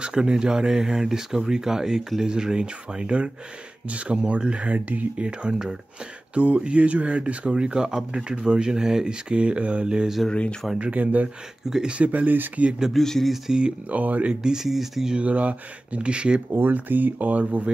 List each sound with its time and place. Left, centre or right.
0.0 s speech: centre
6.3 s speech: right
9.3 s speech: right
10.8 s speech: right
12.9 s speech: centre
13.3 s speech: centre
13.8 s speech: right
14.4 s speech: centre
15.1 s speech: right
16.7 s speech: right